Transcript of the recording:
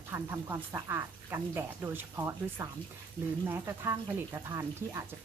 ภัณฑ์ทำความสะอาดกันแดดโดยเฉพาะด้วยซ้ำหรือแม้กระทั่งผลิตภัณฑ์ที่อาจจะ